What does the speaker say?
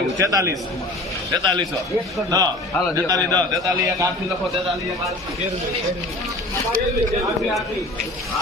43, 4300 10, 43 10, 43 1 8 લખો, 43 1 8.